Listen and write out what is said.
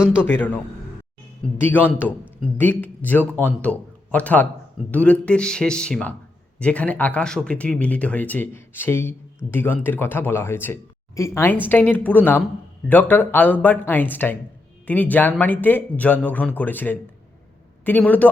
দিগন্ত পেরোনো। দিগন্ত, দিক যোগ অন্ত, অর্থাৎ দূরত্বের শেষ সীমা, যেখানে আকাশ ও পৃথিবী মিলিত হয়েছে, সেই দিগন্তের কথা বলা হয়েছে। এই আইনস্টাইনের পুরো নাম ডক্টর আলবার্ট আইনস্টাইন। তিনি জার্মানিতে জন্মগ্রহণ করেছিলেন। তিনি মূলত